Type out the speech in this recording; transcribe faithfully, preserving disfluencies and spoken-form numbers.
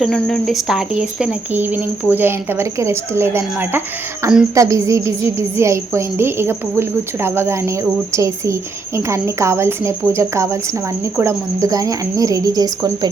నుండి స్టార్ట్ చేస్తే నాకు ఈవినింగ్ పూజ అయ్యేంతవరకు రెస్ట్ లేదనమాట. అంత busy busy busy అయిపోయింది. ఇక పువ్వులు గుచ్చుడు అవ్వగానే ఊడ్చేసి ఇంకా అన్నీ కావాల్సిన పూజకు కావాల్సినవన్నీ కూడా ముందుగానే అన్నీ రెడీ చేసుకొని.